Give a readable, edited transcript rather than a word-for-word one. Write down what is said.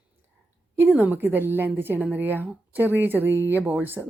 ഇനി നമുക്കിതെല്ലാം എന്ത് ചെയ്യണമെന്നറിയാം? ചെറിയ ചെറിയ ബോൾസ്.